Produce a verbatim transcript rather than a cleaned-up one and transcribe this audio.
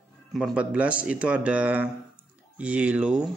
Nomor empat belas itu ada yellow.